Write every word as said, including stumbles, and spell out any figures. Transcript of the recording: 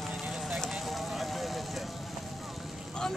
I'm doing this.